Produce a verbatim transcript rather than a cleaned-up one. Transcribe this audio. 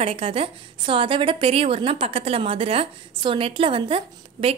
கிடைக்காது. ஸோ அதை விட பெரிய ஊர்னால் பக்கத்தில் மதுரை. ஸோ நெட்டில் வந்து பேக்.